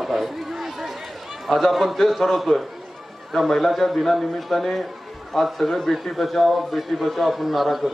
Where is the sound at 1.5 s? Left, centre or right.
Centre.